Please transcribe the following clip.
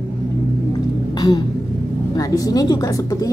Nah, di sini juga seperti